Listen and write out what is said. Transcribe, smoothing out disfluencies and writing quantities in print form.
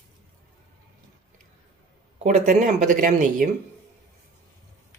കൂടെ തന്നെ 50 ഗ്രാം നെയ്യും.